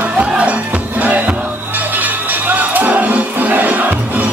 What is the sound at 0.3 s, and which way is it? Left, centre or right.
Music, right.